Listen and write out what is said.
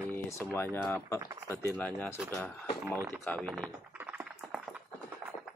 Ini semuanya betinanya sudah mau dikawini.